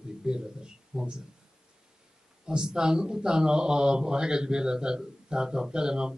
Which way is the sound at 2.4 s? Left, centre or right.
Centre.